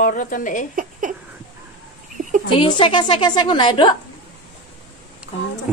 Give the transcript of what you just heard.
Ora ceneke. Disek-sek-sek ngono ae, Dok.